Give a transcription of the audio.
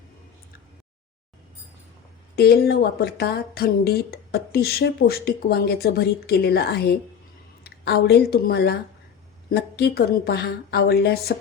तेल न वापरता थंडीत अतिशय पौष्टिक वांग्याचं भरीत केलेलं आहे. आवडेल तुम्हाला, नक्की करून पहा. आवडल्यास.